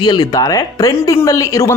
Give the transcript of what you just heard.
ಸುದ್ದಿಯಲ್ಲಿದ್ದಾರೆ. Trending ನಲ್ಲಿ ಇರುವ.